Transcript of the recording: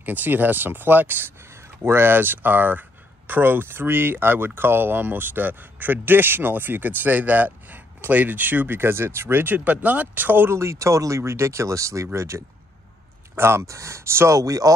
You can see it has some flex, whereas our Pro3, I would call almost a traditional, if you could say that, plated shoe because it's rigid, but not totally, totally ridiculously rigid. So we